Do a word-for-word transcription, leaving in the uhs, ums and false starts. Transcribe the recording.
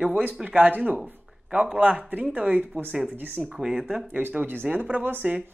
Eu vou explicar de novo. Calcular trinta e oito por cento de cinquenta, eu estou dizendo para você